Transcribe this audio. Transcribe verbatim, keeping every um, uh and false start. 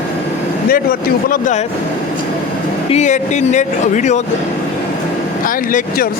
नेटवरती उपलब्ध आहेत. T eighteen net videos and lectures.